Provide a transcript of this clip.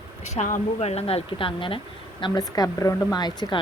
Shampoo വെള്ളം കലക്കിയിട്ട് അങ്ങനെ നമ്മൾ സ്ക്രബ്ബർ കൊണ്ട് മായ്ച്ച്.